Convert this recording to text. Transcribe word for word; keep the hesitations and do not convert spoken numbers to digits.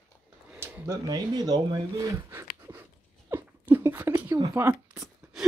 But maybe though, maybe. What do you want?